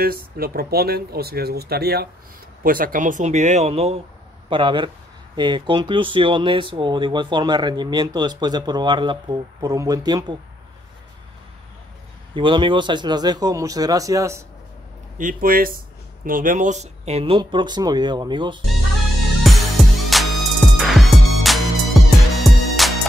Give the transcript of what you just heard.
Lo proponen o si les gustaría, pues sacamos un video, ¿no? Para ver conclusiones o de igual forma de rendimiento después de probarla por un buen tiempo. Y bueno amigos, ahí se las dejo, muchas gracias y pues nos vemos en un próximo video, amigos.